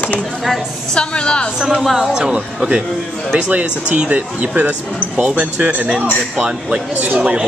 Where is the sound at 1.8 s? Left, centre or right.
Centre.